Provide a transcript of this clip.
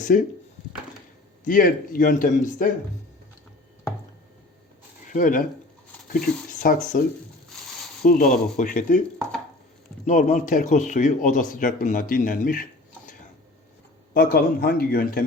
Diğer yöntemimizde şöyle küçük saksı, buzdolabı poşeti, normal terkos suyu oda sıcaklığına dinlenmiş. Bakalım hangi yöntem.